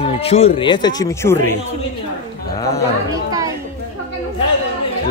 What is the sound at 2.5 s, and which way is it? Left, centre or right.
Speech, centre.